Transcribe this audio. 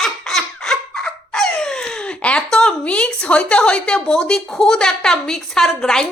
এত মিক্স হইতে হইতে বৌদি খুদ একটা মিক্সার।